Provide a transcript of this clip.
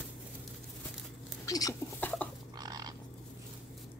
No.